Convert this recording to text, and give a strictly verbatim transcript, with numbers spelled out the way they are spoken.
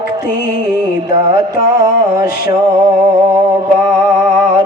মুক্তিদাতা সবার।